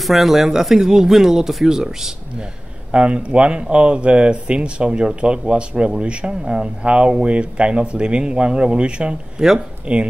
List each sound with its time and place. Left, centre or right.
0.0 s speech: centre
2.9 s speech: right